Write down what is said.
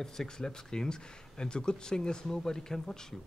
Six lab screens, and the good thing is nobody can watch you.